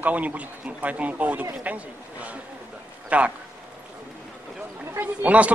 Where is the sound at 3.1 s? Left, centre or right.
Right.